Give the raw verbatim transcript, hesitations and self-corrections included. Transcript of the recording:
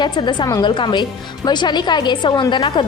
सदस्या मंगल कांबळे, वैशाली काळगे, सौ वंदना कदम.